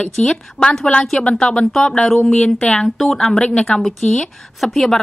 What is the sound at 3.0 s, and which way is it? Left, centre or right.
A woman's voice, centre.